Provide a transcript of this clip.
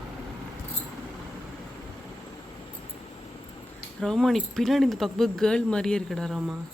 ராமா, நீ பின்னாடி இருந்து பார்க்கும்போது கேர்ள் மாதிரியே இருக்கடா ராமா.